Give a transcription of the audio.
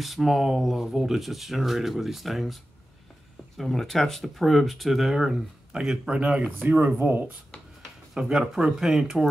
Small voltage that's generated with these things. So I'm going to attach the probes to there, and right now I get 0 volts. So I've got a propane torch.